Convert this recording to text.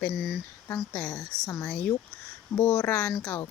เป็นตั้งแต่สมัยยุคโบราณเก่า